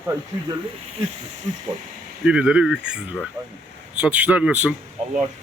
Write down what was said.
250, 300, 3 boy. İrileri 300 lira. Aynen. Satışlar nasıl? Allah'a şükür.